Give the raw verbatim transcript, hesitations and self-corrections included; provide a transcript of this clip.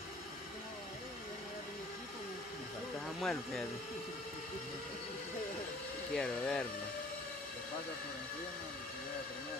Me falta Samuel, fíjate. Quiero verlo. Le pasa por encima y si llega primero.